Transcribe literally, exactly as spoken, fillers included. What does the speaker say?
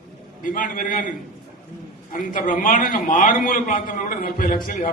Demand పెరగాని అంత బ్రహ్మాండంగా మారుమూల ప్రాంతంలో కూడా నలభై లక్షలు.